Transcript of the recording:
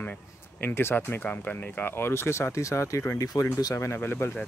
है इनके साथ में काम करने का। और उसके साथ ही साथ ये 24x7 available रहते।